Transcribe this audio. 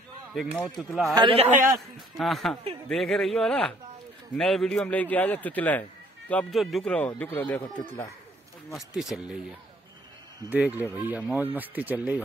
एक नौ तुतला। हाँ, देख रही हो ना, नए वीडियो में लेके आ जाए तुतला है। तो अब जो दुख रहो देखो तुतला, मस्ती चल रही है, देख ले भैया मौज मस्ती चल रही है।